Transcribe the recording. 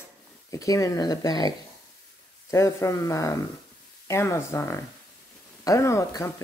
They came in another bag. They're from Amazon. I don't know what company.